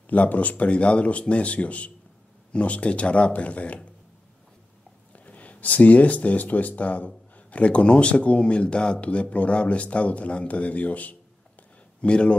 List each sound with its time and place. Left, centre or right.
0.0 s speech: left
5.1 s speech: left
12.0 s speech: left